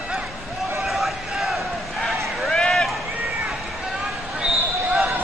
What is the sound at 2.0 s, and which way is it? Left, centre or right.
Run, centre.